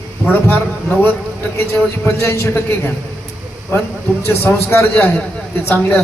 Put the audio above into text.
थोडंफार 90%च्या ऐवजी 85% घ्या, पण तुमचे संस्कार जे आहेत ते चांगले.